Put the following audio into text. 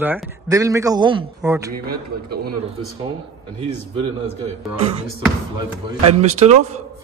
They will make a home. What? We met like the owner of this home, and he's very nice guy. Minister of Fly Dubai. And Mr. of?